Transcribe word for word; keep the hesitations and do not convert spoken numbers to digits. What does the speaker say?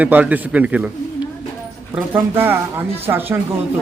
Participant केलं? प्रथमतः आम्ही साशंक होतो.